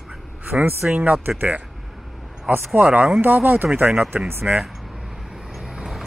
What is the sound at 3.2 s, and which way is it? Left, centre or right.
Speech, right.